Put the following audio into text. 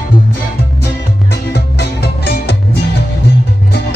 (no speech)